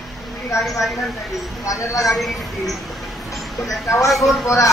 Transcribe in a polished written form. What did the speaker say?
तुझी गाडी बारीक झाली, बाजारला गाडी गेली ती. त्यावर गोड पोरा.